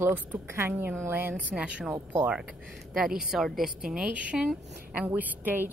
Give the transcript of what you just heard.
Close to Canyonlands National Park. That is our destination, and we stayed